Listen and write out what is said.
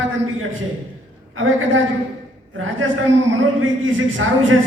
ઉત્પાદન બી ઘટશે. હવે કદાચ રાજસ્થાનમાં મનોજભાઈ કહે છે કે સારું છે.